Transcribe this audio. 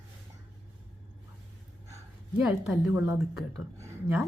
ഇയാൾ തല്ല് കൊള്ളാൻ നിൽക്കുക കേട്ടോ. ഞാൻ.